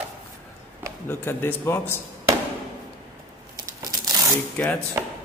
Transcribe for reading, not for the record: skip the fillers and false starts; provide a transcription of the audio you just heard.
Look at this box. We get